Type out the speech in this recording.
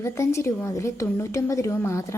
25 രൂപ മുതൽ 99 രൂപ മാത്രം.